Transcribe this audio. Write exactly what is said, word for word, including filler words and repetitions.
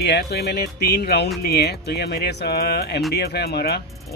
है तो ये मैंने तीन राउंड लिए हैं। तो ये मेरे M D F है हमारा।